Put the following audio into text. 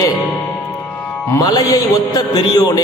மலையை ஒத்த பெரியோனே.